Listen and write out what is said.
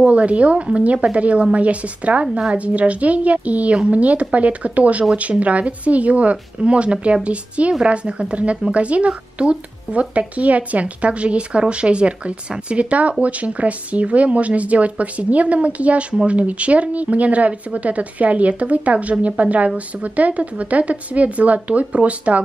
Colorio мне подарила моя сестра на день рождения, и мне эта палетка тоже очень нравится. Ее можно приобрести в разных интернет-магазинах. Тут вот такие оттенки. Также есть хорошее зеркальце. Цвета очень красивые. Можно сделать повседневный макияж, можно вечерний. Мне нравится вот этот фиолетовый. Также мне понравился вот этот цвет, золотой, просто